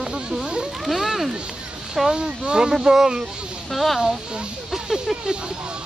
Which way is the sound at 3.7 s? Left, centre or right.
Centre.